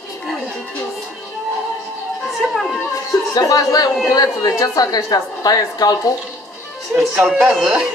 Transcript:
Ce faci, măi, unculețule? Ce fac ăștia? Taie scalpul? Îl scalpează?